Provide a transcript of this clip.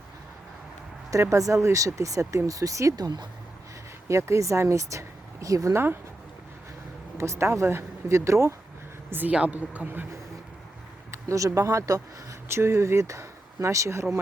Треба залишитися тим сусідом, який замість гівна поставить відро з яблуками. Дуже багато чую від наших громадян.